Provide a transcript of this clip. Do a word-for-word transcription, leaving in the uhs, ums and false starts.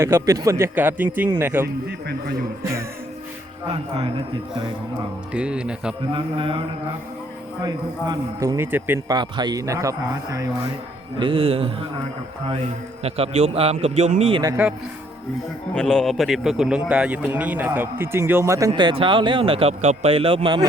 นะครับเป็นบรรยากาศจริง ๆ นะครับ สิ่งที่เป็นประโยชน์แก่ร่างกายและจิตใจของเรา ดื้อนะครับ ฉะนั้นแล้วนะครับให้ทุกท่าน ตรงนี้จะเป็นป่าไผ่นะครับ รักษาใจไว้ หรือ สนทนากับใคร นะครับโยมอาร์มกับโยมมี่นะครับ อีกสักครู่ มารอพระเดชพระคุณหลวงตาอยู่ตรงนี้นะครับ ที่จริงโยมมาตั้งแต่เช้าแล้วนะครับ กลับไปแล้วมาใหม่